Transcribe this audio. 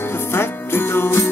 The factory door.